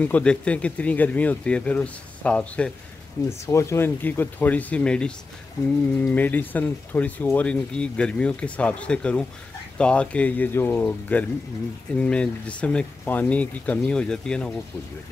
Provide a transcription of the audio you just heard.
इनको देखते हैं कितनी गर्मी होती है, फिर उस हिसाब से सोचो इनकी को थोड़ी सी मेडिसन थोड़ी सी और इनकी गर्मियों के हिसाब से करूं, ताकि ये जो गर्मी इनमें जिसमें पानी की कमी हो जाती है ना, वो पूरी हो जाए।